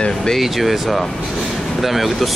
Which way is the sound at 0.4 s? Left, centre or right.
Centre.